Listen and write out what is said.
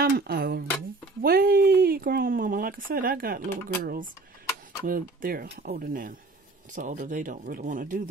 I'm a way grown mama. Like I said, I got little girls. Well, they're older now. So older they don't really want to do